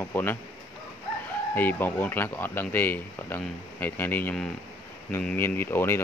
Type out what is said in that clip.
បងប្អូនណា។ ហើយបងប្អូនខ្លះក៏អត់ដឹងទេ ក៏ដឹងហើយ។ ថ្ងៃនេះខ្ញុំនឹងមានវីដេអូនេះ។